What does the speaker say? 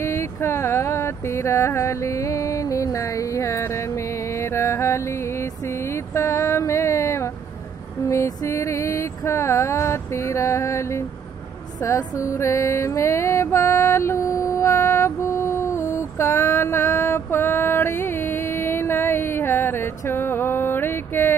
खाती रहली। नैहर में रहली सीता मेवा मिश्री खाती रहली। ससुरे में बालुआ बुकाना पड़ी, नैहर छोड़ के।